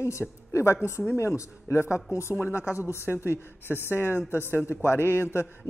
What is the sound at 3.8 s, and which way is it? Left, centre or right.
Speech, left.